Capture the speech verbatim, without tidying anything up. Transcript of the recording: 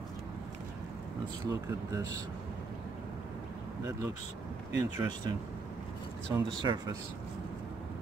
Let's look at this. That looks interesting. It's on the surface.